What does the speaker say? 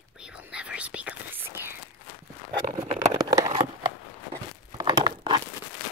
We will never speak of this again.